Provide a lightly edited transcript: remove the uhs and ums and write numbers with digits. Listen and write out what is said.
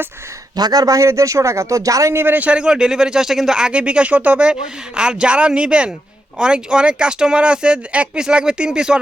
ঢাকার বাইরে 150 টাকা। তো যারাই নেবেন এই শাড়িগুলো, ডেলিভারি চার্জটা কিন্তু আগে বিকাশ করতে হবে। আর যারা নেবেন, অনেক অনেক কাস্টমার আছে এক পিস লাগবে 3 পিস।